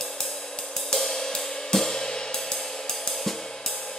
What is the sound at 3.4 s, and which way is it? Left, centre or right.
Music, left.